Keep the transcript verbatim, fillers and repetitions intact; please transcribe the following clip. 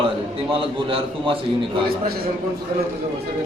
आले. ते मलाच बोलले, अरे तू मासे घेऊन इकडं आला. पोलीस प्रशासन कोण सुद्धा नव्हतं जवळ सगळे.